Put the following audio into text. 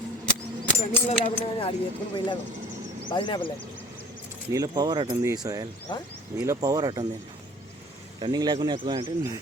రన్నింగ్లో లేకుండా కానీ అడిగి ఎత్తుకుని పోయిలేము బాధినాపల్లె. నీలో పవర్ అటుంది సోయల్, నీలో పవర్ అటుంది. రన్నింగ్ లేకుండా ఎత్తుకో అంటే.